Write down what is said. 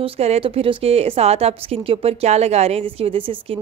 Use करें तो फिर उसके साथ आप स्किन के ऊपर क्या लगा रहे हैं जिसकी वजह से स्किन।